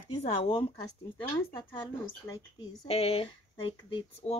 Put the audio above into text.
These are worm castings. The ones that are loose like this, like it's worm.